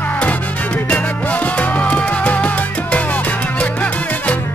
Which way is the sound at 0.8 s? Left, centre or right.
Left.